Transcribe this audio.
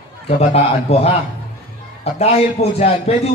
Kabataan po, ha? At dahil po dyan, pwede.